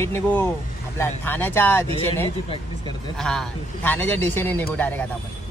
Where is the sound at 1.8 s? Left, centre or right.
Right.